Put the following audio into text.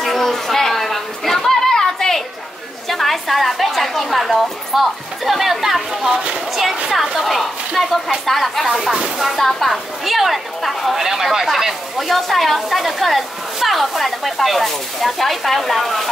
嘿，两尾要偌济？这嘛爱沙啦，欲食金马罗，吼，这个没有大骨头，煎炸都可以。莫阁开沙六300，300，你要我来200块， 200块，前面。我优待哦，三个客人放我过来，两位放过来，两条150来。